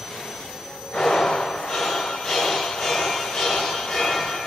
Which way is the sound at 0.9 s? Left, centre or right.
Centre.